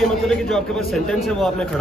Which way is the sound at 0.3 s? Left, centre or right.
Centre.